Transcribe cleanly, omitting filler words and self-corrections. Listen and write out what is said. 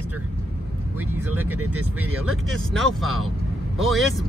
We use a looking at this video. Look at this snowfall. Boy, it's